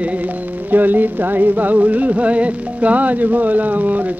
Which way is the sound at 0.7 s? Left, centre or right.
Right.